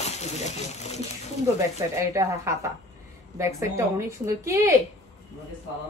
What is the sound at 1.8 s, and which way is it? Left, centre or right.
A woman's voice, centre.